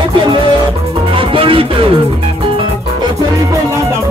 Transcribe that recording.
Ekele Okorigbo, Okorigbo land.